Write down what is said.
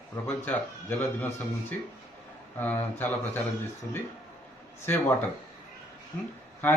ప్రపంచ జల దినోత్సవం నుంచి చాలా ప్రచారం చేస్తుంది. Save water. కానీ.